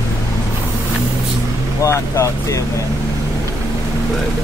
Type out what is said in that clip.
One talk to you, man.